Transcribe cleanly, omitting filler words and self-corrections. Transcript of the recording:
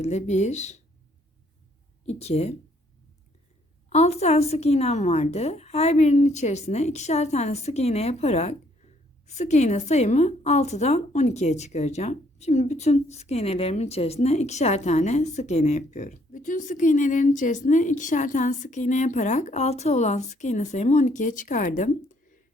1, 2, 6 tane sık iğnem vardı. Her birinin içerisine ikişer tane sık iğne yaparak sık iğne sayımı 6'dan 12'ye çıkaracağım. Şimdi bütün sık iğnelerimin içerisine ikişer tane sık iğne yapıyorum. Bütün sık iğnelerin içerisine ikişer tane sık iğne yaparak 6 olan sık iğne sayımı 12'ye çıkardım.